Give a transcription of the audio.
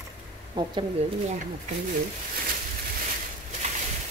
150 nha, 150.